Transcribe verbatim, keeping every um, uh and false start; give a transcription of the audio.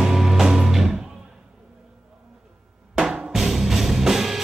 (no speech)